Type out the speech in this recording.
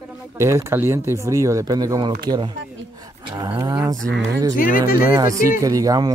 Es caliente y frío, depende cómo lo quiera. Ah, sí, mire, si no es así que digamos.